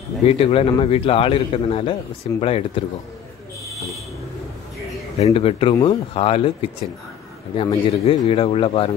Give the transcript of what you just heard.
வீட்டுக்குள்ளே நம்ம வீட்டில் ஆள் இருக்கிறதுனால சிம்பிளாக எடுத்திருக்கோம். 2 bedroom, hall, kitchen அப்படி அமைஞ்சிருக்கு. வீடை உள்ளே பாருங்கள்.